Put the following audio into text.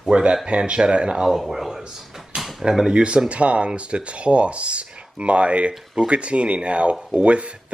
where that pancetta and olive oil is. And I'm going to use some tongs to toss my bucatini now with